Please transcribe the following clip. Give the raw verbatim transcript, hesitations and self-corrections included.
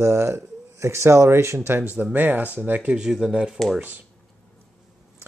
The acceleration times the mass, and that gives you the net force.